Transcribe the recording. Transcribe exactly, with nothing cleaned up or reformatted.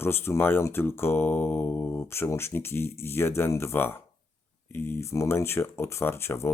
Prostu mają tylko przełączniki jeden, dwa i w momencie otwarcia wody.